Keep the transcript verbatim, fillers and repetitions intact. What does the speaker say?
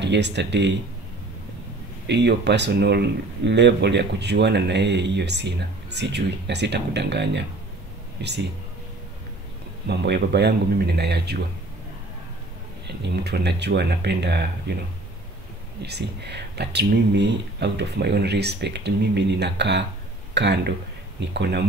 Yesterday, hiyo personal level ya kujuana na yeye, hiyo sina, sijui na sitakudanganya. You see, mambo ya baba yangu mimi ninayajua, ni mtu anajua anapenda, you know, you see, but mimi out of my own respect, mimi ninakaa kando, niko na.